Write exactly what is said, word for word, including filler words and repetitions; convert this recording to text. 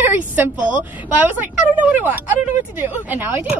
Very simple, but I was like, I don't know what I want. I don't know what to do. And now I do.